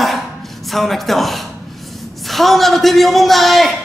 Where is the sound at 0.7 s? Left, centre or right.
Centre.